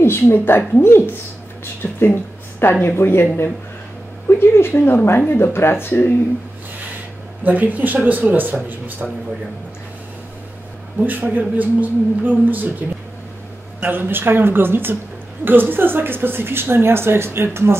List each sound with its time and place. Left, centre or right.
0.0 s a woman's voice: left
7.4 s a man's voice: right
11.0 s a woman's voice: right
13.7 s a woman's voice: right